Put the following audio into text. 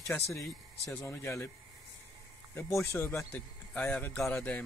Kəsirik, sezonu gəlib. Boş söhbətdir, ayağı qara dəymək.